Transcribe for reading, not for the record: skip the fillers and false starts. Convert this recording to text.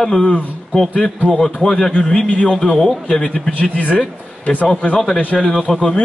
Comptait pour 3,8 millions d'euros qui avaient été budgétisés et ça représente à l'échelle de notre commune.